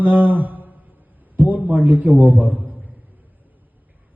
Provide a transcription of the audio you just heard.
Pole ಮಾಡಲಿಕ್ಕೆ ಹೋಗಬಾರ್ದು.